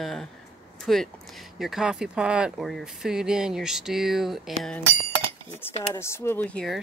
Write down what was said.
Put your coffee pot or your food in, your stew, and it's got a swivel here.